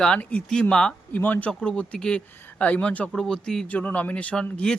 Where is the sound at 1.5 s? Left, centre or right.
Centre.